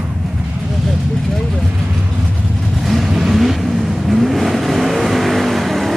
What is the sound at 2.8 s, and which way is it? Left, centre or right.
Vehicle, centre.